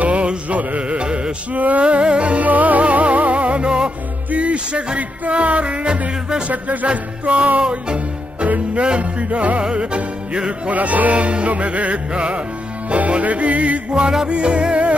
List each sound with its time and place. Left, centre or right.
0.0 s music: right
1.5 s music: right
1.8 s music: right
4.3 s speech: right
4.9 s music: right
6.5 s music: right
6.9 s music: right
8.5 s music: right
9.6 s music: right
10.7 s music: right
14.2 s music: right